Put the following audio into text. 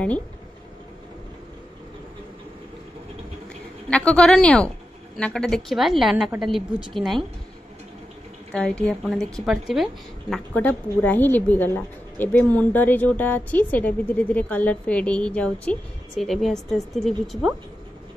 ନାକ କରନି ଆଉ, ନାକଟା ଦେଖିବା ନାକଟା ଲିଭୁଛି କି ନାହିଁ। ତ ଏଇଠି ଆପଣ ଦେଖିପାରୁଥିବେ, ନାକଟା ପୁରା ହିଁ ଲିଭିଗଲା। ଏବେ ମୁଣ୍ଡରେ ଯେଉଁଟା ଅଛି, ସେଇଟା ବି ଧୀରେ ଧୀରେ କଲର୍ ଫେଡ଼୍ ହେଇଯାଉଛି, ସେଇଟା ବି ଆସ୍ତେ ଆସ୍ତେ ଲିଭିଯିବ।